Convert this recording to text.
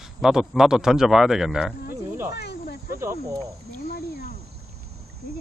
나도 던져봐야 되겠네. 형님, 던져갖고. 네 마리랑.